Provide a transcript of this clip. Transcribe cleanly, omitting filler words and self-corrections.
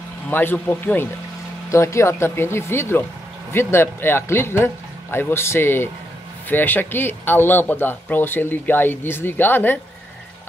Mais um pouquinho ainda. Então aqui, ó, a tampinha de vidro, vidro, né, é acrílico, né? Aí você fecha aqui a lâmpada para você ligar e desligar, né?